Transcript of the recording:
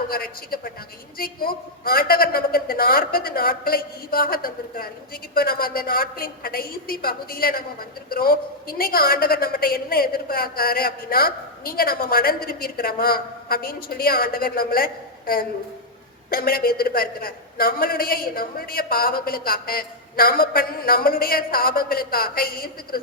அவங்க ரட்சிக்கப்பட்டாங்க. இன்றைக்கும் ஆண்டவர் நமக்கு இந்த 40 நாட்களை ஈவாக தந்திருக்கிறார். இன்றைக்கு இப்ப நம்ம அந்த நாட்களின் கடைசி பகுதியில நம்ம வந்திருக்கிறோம். இன்னைக்கு ஆண்டவர் நம்மகிட்ட என்ன எதிர்பார்க்காரு அப்படின்னா, நீங்க நம்ம மனம் திரும்பி இருக்கிறோமா அப்படின்னு சொல்லி ஆண்டவர் நம்மளை எதிர்பார்க்கிறார். நம்மளுடைய பாவங்களுக்காக, நம்மளுடைய சாபங்களுக்காக இயேசு கிறிஸ்து.